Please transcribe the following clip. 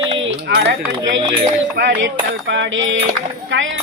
அரக்கன் எயிறு பறித்தல் பாடி.